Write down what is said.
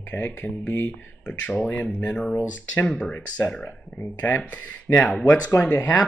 Okay, it can be petroleum, minerals, timber, etc. Okay, now what's going to happen?